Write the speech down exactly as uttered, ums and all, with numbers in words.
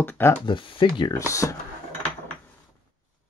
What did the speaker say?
Look at the figures.